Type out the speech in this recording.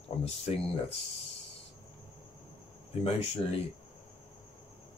On this thing that's emotionally.